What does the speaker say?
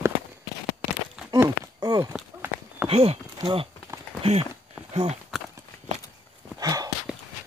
Oh. Oh. Oh. Oh.